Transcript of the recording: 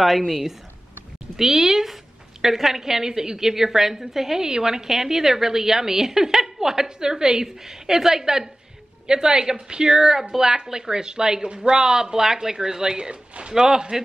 Buying these. These are the kind of candies that you give your friends and say, hey, you want a candy? They're really yummy. And then watch their face. It's like a pure black licorice, like raw black licorice. Like, oh,